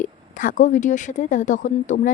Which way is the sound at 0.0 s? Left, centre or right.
Left.